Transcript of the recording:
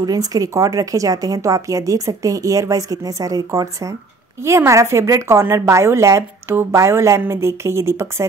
Students के record रखे जाते हैं, तो आप यह देख सकते हैं ईयर वाइज कितने सारे रिकॉर्ड्स हैं। ये हमारा favourite corner bio lab. तो बायो लैब में देखिए ये दीपक सर।